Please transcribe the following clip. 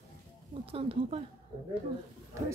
어쩜 도발.